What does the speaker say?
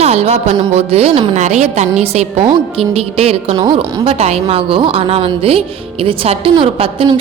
அல்வா பண்ணும்போது நம்ம நிறைய தண்ணி சேர்ப்போம், கிண்டிக்கிட்டே இருக்கணும், ரொம்ப டைம் ஆகும். ஆனால் வந்து இது சட்டுன்னு ஒரு 10 நிமிஷம்.